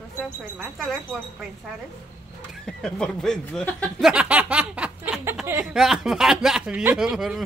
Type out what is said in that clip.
No se enferma, tal vez por pensar eso. Por pensar. Mala vida, por